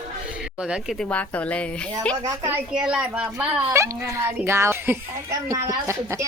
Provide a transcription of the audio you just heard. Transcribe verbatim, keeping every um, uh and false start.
बघा किती बाकवलंय. या बघा काय केलाय बाबा अंगणवाडी. गाव. काय करणार आज सुट्टी.